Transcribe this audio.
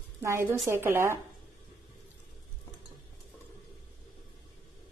நான் எதுவும் சேர்க்கலை.